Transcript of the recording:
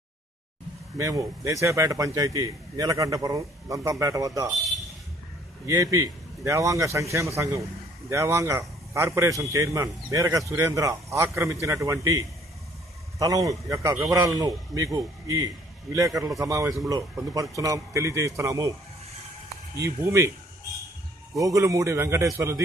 మేము దేశాయిపేట పంచాయతీ నీలకంఠపురం దంతంపేట వద్ద ఏపీ దేవాంగ సంక్షేమ సంఘం దేవాంగ కార్పొరేషన్ చైర్మన్ బీరక సురేంద్ర ఆక్రమించినటువంటి స్థలం యొక్క వివరాలను మీకు ఈ విలేకరుల సమావేశంలో పొందుపరుస్తున్నాం, తెలియజేస్తున్నాము. ఈ భూమి గోగులమూడి వెంకటేశ్వరుది.